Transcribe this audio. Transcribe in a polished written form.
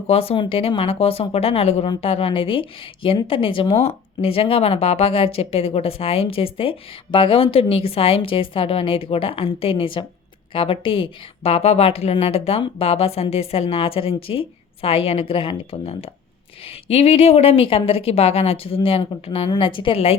కోసం ఉంటేనే మన కోసం కూడా నలుగురు ఉంటారు అనేది ఎంత నిజమో, నిజంగా మన బాబా గారు చెప్పేది కూడా సాయం చేస్తే భగవంతుడు నీకు సాయం చేస్తాడు అనేది కూడా అంతే నిజం. కాబట్టి బాబా బాటలో నడుద్దాం, బాబా సందేశాలను ఆచరించి సాయి అనుగ్రహాన్ని పొందుదాం. ఈ వీడియో కూడా మీకు అందరికీ బాగా నచ్చుతుంది అనుకుంటున్నాను. నచ్చితే లైక్.